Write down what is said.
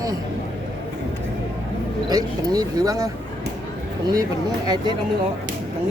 เอ๊ะ ตรงนี้ถือว่าไง ตรงนี้เป็นมือ ไอ้เจ๊เอามือออก ตรงนี้